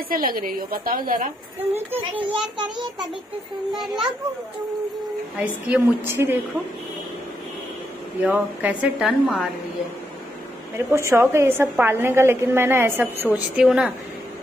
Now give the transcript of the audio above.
कैसे लग रही हो बताओ जरा। तुम तो तैयार करिए तभी तो सुंदर लगूंगी। इसकी ये मुच्छी देखो, यो कैसे टन मार रही है। मेरे को शौक है ये सब पालने का, लेकिन मैं ना ऐसा सोचती हूँ ना।